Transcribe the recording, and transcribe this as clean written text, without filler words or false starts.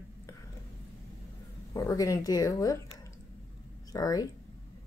What we're going to do, whoop, sorry.